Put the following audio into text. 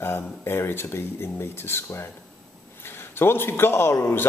area to be in meters squared. So once we've got our